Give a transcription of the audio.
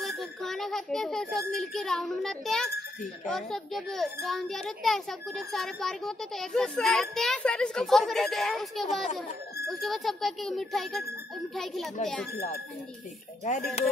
खाना खाते हैं, फिर सब मिलके राउंड बनाते हैं। ठीक है। और सब जब राउंड तैयार होता है, सबको जब सारे पार्क होते हैं तो एक साथ बुलाते हैं। फिर इसको और फिर उसके बाद सबको एक मिठाई खिलाते हैं। खिलाते हैं। ठीक है, वेरी गुड।